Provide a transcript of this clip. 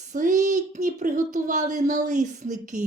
Ситні приготували налисники.